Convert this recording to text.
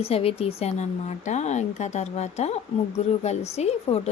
అవి తీసాను అనమాట. ఇంకా తర్వాత ముగ్గురు కలిసి ఫోటో.